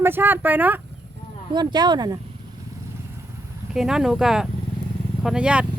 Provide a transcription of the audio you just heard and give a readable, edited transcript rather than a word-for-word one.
รมชาติไปเนาะ เพื่อนเจ้านั่นน่ะ โอเคเนาะหนูก็ ขออนุญาต